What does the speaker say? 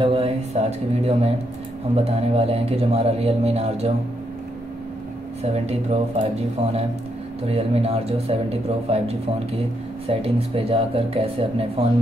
Hello guys, आज की video में हम बताने वाले हैं कि जो हमारा Realme Narzo 70 Pro 5G phone है, तो Realme Narzo 70 Pro 5G phone की सेटिंग्स पे जाकर कैसे अपने फ़ोन।